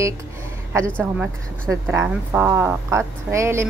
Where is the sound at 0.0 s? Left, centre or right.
Centre.